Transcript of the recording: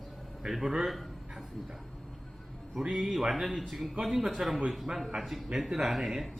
밸브를 닫습니다. 불이 완전히 지금 꺼진 것처럼 보이지만 아직 맨틀 안에